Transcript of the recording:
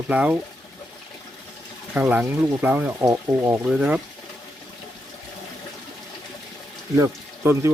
พร้าว ข้างหลังลูกมะพร้าวเนี่ยออกเลยนะครับ เลือกต้นที่